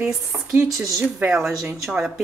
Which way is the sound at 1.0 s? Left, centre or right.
Right.